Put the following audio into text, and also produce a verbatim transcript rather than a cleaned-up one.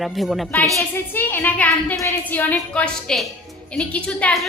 ভেবো না। বাড়ি এসেছি, এনাকে আনতে পেরেছি অনেক কষ্টে। এনে কিছুতে আসবে।